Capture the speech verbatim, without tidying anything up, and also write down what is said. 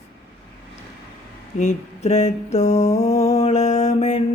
ഇത്രത്തോളമെൻ.